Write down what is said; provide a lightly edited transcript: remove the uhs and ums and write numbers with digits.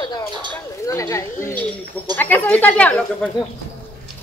Estaba buscando y no le caí. ¿Acaso viste al diablo? ¿Qué pasó?